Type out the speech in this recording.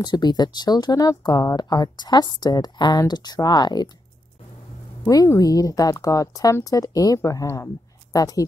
To be the children of God are tested and tried. We read that God tempted Abraham, that he